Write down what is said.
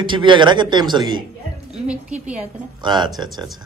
मीठी पिया करा के टेम सर की? मीठी पिया करा। अच्छा।